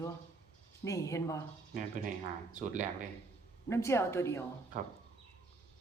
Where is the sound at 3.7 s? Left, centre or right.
Centre.